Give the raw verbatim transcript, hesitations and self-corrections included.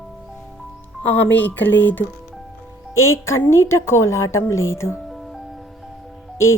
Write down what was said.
ఆమె ఇక లేదు. ఏ కన్నీట కోలాటం లేదు. ఏ.